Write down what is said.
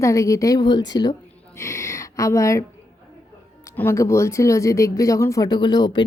তার আগে এটাই বলছিল। আবার আমাকে বলছিল যে দেখবে যখন ফটোগুলো ওপেন।